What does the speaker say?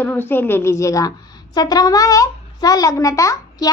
जरूर से ले लीजिएगा। 17वां है संलग्नता क्या।